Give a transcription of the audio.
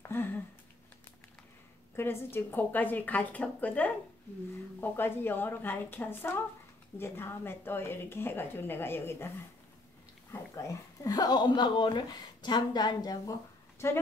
그래서 지금 그까지 가르쳤거든. 그까지 영어로 가르쳐서 이제 다음에 또 이렇게 해가지고 내가 여기다가 할 거야. 엄마가 오늘 잠도 안 자고. 저녁.